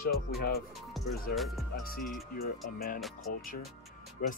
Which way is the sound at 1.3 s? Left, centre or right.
Centre.